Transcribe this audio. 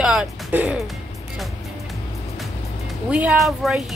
We have right